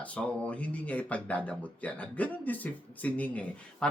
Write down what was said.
So, hindi niya ipagdadamot yan. At ganun din si Ning eh.